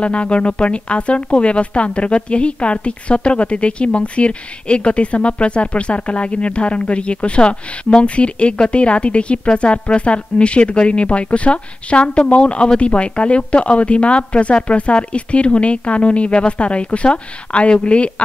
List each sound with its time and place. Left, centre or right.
0.0 s speech: left